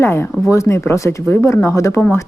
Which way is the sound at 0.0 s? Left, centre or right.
Left.